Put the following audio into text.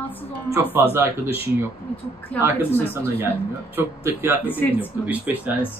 Çok fazla arkadaşın yok. Çok kıyafetin Arkadaşın sana gelmiyor. Çok da kıyafetin yoktur. 3-5 tane.